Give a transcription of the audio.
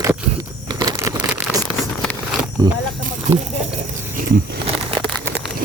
Balak ka mag-order.